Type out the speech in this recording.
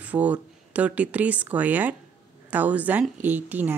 4, 33 square 1089.